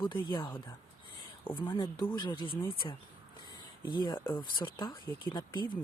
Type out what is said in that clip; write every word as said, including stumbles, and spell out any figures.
Буде ягода. В мене дуже різниця є в сортах, які на півдні.